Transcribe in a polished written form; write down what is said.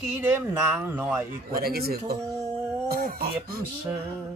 Khi đêm nàng nói quân thu kiếp sơ.